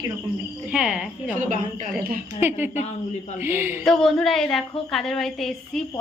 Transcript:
কিরকম দেখতে। হ্যাঁ, একই রকম। শুধু বাহনটা আলাদা। তো বন্ধুরা, এই দেখো কাদের বাড়িতে এসেছি।